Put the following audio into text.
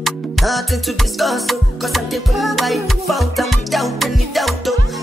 Nothing to discuss, oh, 'cause I did win by default and without any doubt, oh.